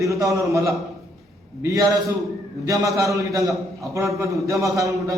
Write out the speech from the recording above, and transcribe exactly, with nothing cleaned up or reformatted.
తిరుగుతూ ఉన్నారు. మళ్ళా బీఆర్ఎస్ ఉద్యమకారుల విధంగా, అప్పుడున్నటువంటి ఉద్యమకారుల విధంగా.